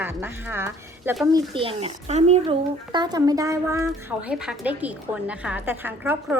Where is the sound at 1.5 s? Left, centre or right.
Right.